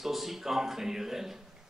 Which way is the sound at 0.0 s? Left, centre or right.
Centre.